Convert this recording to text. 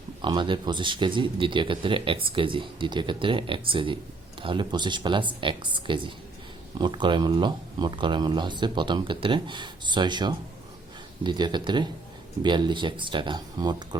আমাদের 25 কেজি, দ্বিতীয় ক্ষেত্রে এক্স কেজি, দ্বিতীয় ক্ষেত্রে এক্স কেজি, তাহলে 25 plus x KG. মোট ক্রয় মূল্য হচ্ছে প্রথম ক্ষেত্রে 600, দ্বিতীয় ক্ষেত্রে 42 এক্স টাকা। মোট।